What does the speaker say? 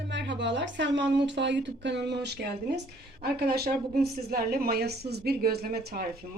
Merhabalar, Selma'nın Mutfağı YouTube kanalıma hoş geldiniz. Arkadaşlar, bugün sizlerle mayasız bir gözleme tarifim var.